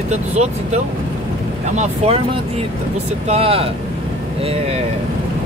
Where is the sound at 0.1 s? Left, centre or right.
Right.